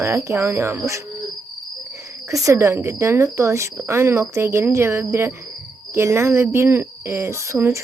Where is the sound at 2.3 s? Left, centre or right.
Right.